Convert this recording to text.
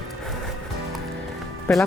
Per la